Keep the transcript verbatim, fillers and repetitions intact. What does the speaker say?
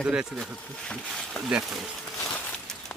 ধরে আছে, দেখো একটু। দেখো।